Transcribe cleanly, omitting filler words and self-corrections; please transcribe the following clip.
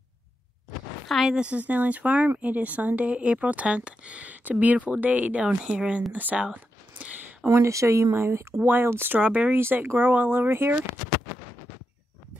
Hi, this is Nellie's Farm. It is Sunday, April 10th. It's a beautiful day down here in the South. I want to show you my wild strawberries that grow all over here.